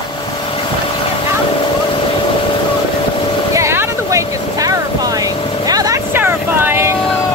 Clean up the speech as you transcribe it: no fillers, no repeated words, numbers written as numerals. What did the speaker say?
Yeah, out of the wake is terrifying. Yeah, that's terrifying.